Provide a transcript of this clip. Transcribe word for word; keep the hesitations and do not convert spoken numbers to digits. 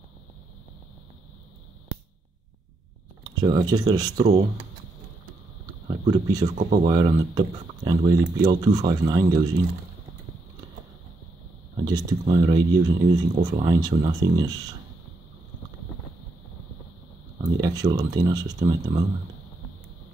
So I've just got a straw. I put a piece of copper wire on the tip and where the P L two five nine goes in. I just took my radios and everything offline, so nothing is on the actual antenna system at the moment.